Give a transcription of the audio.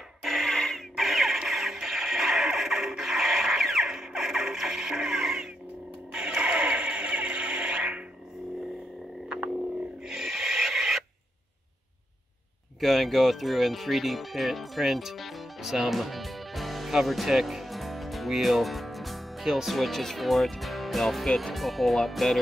Going to go through and 3D print some CoverTech wheel kill switches for it. They'll fit a whole lot better.